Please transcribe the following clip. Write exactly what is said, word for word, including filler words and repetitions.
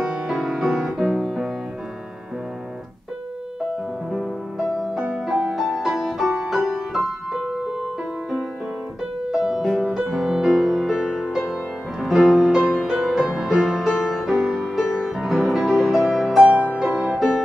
(no speech)